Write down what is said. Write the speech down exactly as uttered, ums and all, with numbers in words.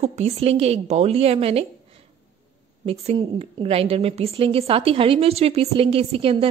को पीस लेंगे। एक बाउल लिया है मैंने, मिक्सिंग ग्राइंडर में पीस लेंगे। साथ ही हरी मिर्च भी पीस लेंगे इसी के अंदर।